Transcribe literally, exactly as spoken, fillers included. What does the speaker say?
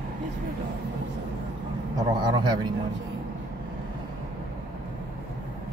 Here's for a dollar forty-seven. I don't I don't have any money.